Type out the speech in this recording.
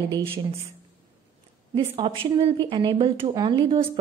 Validations. This option will be enabled to only those